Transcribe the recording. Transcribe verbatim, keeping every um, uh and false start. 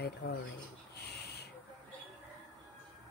Orange.